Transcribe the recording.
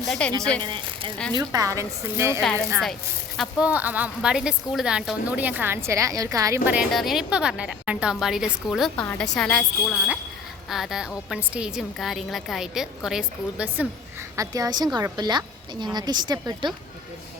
എന്താ tension? New പാരൻസിന്റെ. New പാരൻസായി. അപ്പോൾ അമ്പാടിന്റെ school ഇതാണ് കേട്ടോ. ഒന്നുകൂടി ഞാൻ കാണിച്ചു തരാം. ഞാൻ ഒരു കാര്യം പറയേണ്ടത് ഞാൻ ഇപ്പോൾ പറഞ്ഞുതരാം കേട്ടോ. അമ്പാടിയുടെ സ്കൂള് പാഠശാല സ്കൂളാണ്. അത് ഓപ്പൺ സ്റ്റേജും കാര്യങ്ങളൊക്കെ ആയിട്ട് കുറേ സ്കൂൾ ബസ്സും അത്യാവശ്യം കുഴപ്പമില്ല, ഞങ്ങൾക്ക് ഇഷ്ടപ്പെട്ടു.